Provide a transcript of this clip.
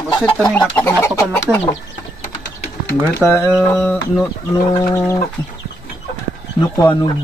Basit tani napakan natin. Greta no kuano.